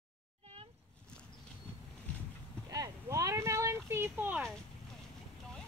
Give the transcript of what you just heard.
Good. Watermelon C4.